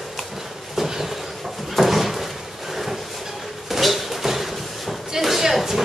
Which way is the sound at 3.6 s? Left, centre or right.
Centre.